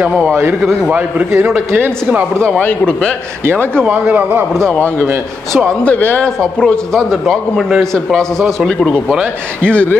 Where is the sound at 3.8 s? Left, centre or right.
Centre.